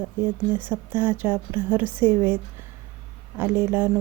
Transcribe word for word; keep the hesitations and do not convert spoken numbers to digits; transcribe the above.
यज्ञ सप्ताहाच्या प्रहर सेवेत आलेला अनुभव.